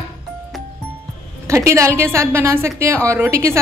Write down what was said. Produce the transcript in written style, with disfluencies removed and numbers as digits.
खट्टी दाल के साथ बना सकते हैं और रोटी के साथ।